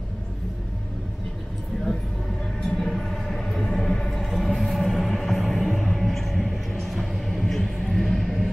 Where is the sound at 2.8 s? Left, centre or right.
Centre.